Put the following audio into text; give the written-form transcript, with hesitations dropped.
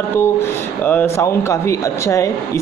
तो साउंड काफ़ी अच्छा है।